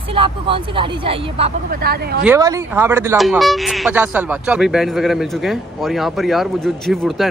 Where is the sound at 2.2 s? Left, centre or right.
Centre.